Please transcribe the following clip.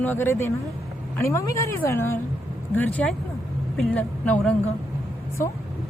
वगैरे देणार आणि मग मी घरी जाणार. घरची आहेत ना पिल्ल नवरंग, सो.